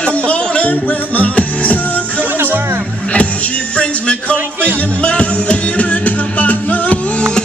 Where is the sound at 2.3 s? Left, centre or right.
Right.